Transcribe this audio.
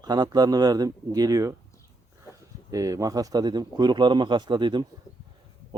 Kanatlarını verdim. Geliyor. Makasla dedim. Kuyrukları makasla dedim.